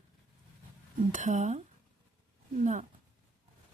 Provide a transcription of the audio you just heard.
ಧ ನ.